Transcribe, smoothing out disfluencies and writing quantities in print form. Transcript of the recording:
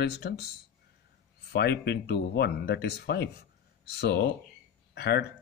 Resistance 5 into 1, that is 5. So had